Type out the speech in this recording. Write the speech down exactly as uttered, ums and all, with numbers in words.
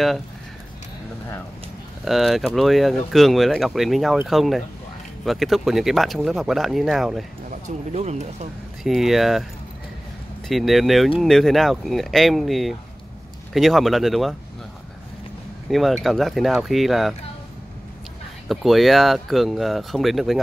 Lâm Hảo. Uh, cặp đôi Cường với lại Ngọc đến với nhau hay không này, và kết thúc của những cái bạn trong lớp học có đạo như nào này. Là bạn Trung có biết đúp làm nữa không? Thì thì nếu nếu nếu thế nào em thì hình như hỏi một lần rồi đúng không? Nhưng mà cảm giác thế nào khi là tập cuối Cường không đến được với Ngọc?